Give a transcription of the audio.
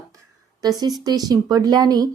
तसेच ते शिंपडल्याने.